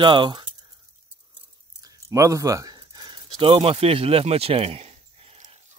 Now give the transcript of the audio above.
Off. Motherfucker. Stole my fish and left my chain.